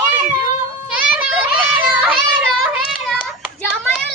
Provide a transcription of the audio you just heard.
Hello, hello, hello, hello. Jamai.